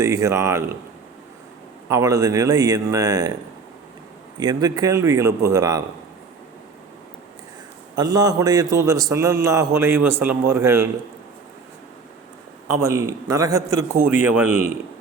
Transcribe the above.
செய்கிறாள், அவளது நிலை என்ன என்று கேள்வி எழுப்புகிறார். அல்லாஹுடைய தூதர் ஸல்லல்லாஹு அலைஹி வஸல்லம் அவர்கள் அவள் நரகத்திற்கு உரியவள்.